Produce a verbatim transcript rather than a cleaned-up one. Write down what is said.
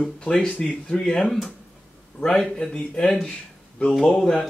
Place the three M right at the edge below that.